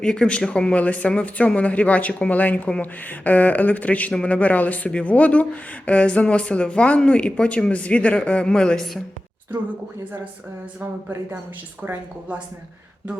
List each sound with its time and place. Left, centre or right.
0.0 s speech: centre
11.8 s a woman's voice: right